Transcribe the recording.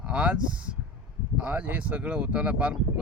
आज हे सगळं होताना फार.